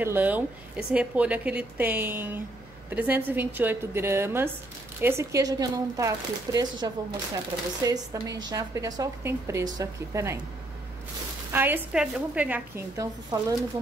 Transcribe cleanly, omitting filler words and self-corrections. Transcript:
Melão. Esse repolho aqui ele tem 328 gramas. Esse queijo aqui não tá aqui o preço, já vou mostrar pra vocês. Também já vou pegar só o que tem preço aqui, peraí. Ah, esse pé, eu vou pegar aqui, então vou falando e vou